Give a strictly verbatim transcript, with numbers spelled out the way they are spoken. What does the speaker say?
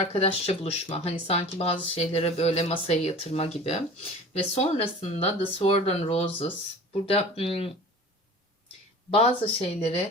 Arkadaşça buluşma. Hani sanki bazı şeylere böyle masaya yatırma gibi. Ve sonrasında The Sword and Roses. Burada hmm, bazı şeyleri.